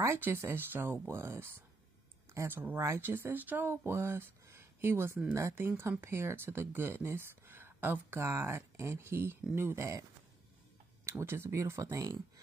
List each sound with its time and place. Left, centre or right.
0.2 s speech: right
2.5 s speech: right
3.4 s speech: right
3.7 s speech: right
8.2 s speech: right
11.1 s speech: right